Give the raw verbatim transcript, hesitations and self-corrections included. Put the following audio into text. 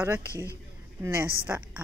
Aqui nesta.